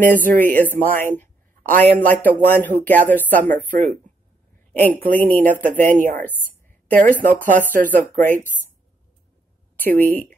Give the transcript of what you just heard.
Misery is mine. I am like the one who gathers summer fruit and gleaning of the vineyards. There is no clusters of grapes to eat.